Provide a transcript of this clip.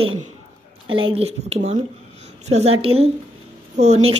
I like this Pokemon. Floatzel. Oh, next.